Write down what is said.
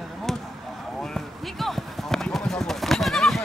Nico!